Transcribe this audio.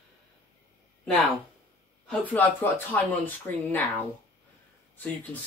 Now, hopefully I've got a timer on screen now, so you can